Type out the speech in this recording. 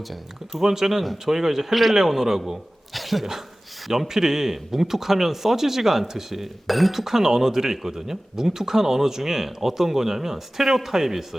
번째는요? 두 번째는 저희가 이제 헬렐레 언어라고 연필이 뭉툭하면 써지지가 않듯이 뭉툭한 언어들이 있거든요. 뭉툭한 언어 중에 어떤 거냐면 스테레오타입이 있어요.